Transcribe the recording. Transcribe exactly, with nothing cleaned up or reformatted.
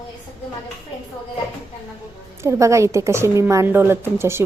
सगळे माझे फ्रेंड्स वगैरे आहेत, त्यांना बोलवले. तर बघा, इथे कशी मी मान डोलत तुमच्याशी.